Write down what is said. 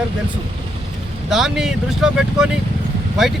తెలుసు. దాన్ని దృష్టిలో పెట్టుకొని బయటికి.